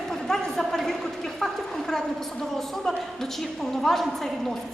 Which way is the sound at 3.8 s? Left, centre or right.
Centre.